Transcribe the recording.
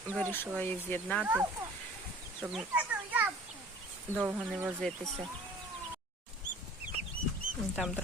Вирішила їх з'єднати, щоб довго не возитися. Там.